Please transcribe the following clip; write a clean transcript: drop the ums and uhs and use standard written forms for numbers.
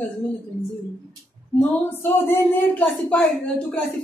زړونه کمزوري. نو so they need to classify.